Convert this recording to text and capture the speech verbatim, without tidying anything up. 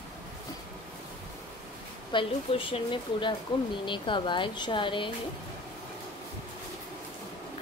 पल्लू portion में पूरा आपको मीने का वर्क जा रहे हैं।